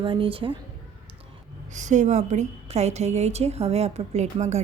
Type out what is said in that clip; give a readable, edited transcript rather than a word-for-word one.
લેવાની છે. સેવ આપણી ફ્રાય થઈ ગઈ છે. હવે આપણે પ્લેટમાં.